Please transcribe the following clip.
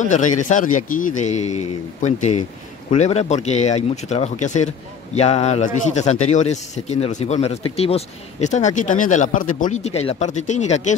De regresar de aquí, de Puente Culebra, porque hay mucho trabajo que hacer. Ya las visitas anteriores se tienen los informes respectivos. Están aquí también de la parte política y la parte técnica, que es